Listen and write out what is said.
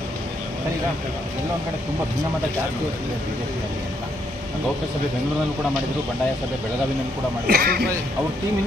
Sir, ಈಗ ಎಲ್ಲೊಂದು ಕಡೆ ತುಂಬ ಭಿನ್ನಮತ ಜಾಸ್ತಿ ಆಗ್ತಿದೆ ಬಿಜೆಪಿಯಲ್ಲಿ ಅಂತ. ಗೌಪ್ಯ ಸಭೆ ಬೆಂಗಳೂರಿನಲ್ಲೂ ಕೂಡ ಮಾಡಿದರು, ಬಂಡಾಯ ಸಭೆ ಬೆಳಗಾವಿನಲ್ಲೂ ಕೂಡ ಮಾಡಿದರು. ಅವ್ರ ಟೀಮ್.